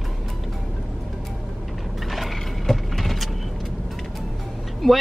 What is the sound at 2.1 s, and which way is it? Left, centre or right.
Mechanisms, centre.